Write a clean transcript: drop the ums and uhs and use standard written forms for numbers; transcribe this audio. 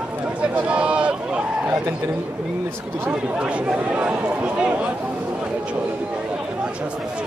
Ale ten neskutečně rychlej. Nemá čas.